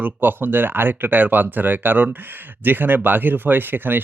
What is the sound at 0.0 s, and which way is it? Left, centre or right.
Speech, right.